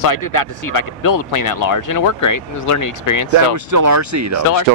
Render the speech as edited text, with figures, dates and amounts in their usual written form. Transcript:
So I did that to see if I could build a plane that large, and it worked great. It was a learning experience. That was still RC, though. Still RC.